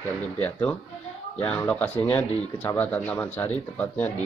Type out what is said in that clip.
Yatim Piatu yang lokasinya di Kecamatan Tamansari, tepatnya di